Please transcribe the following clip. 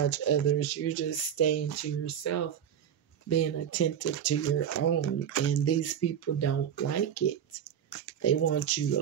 Others. You're just staying to yourself, being attentive to your own. And these people don't like it. They want you.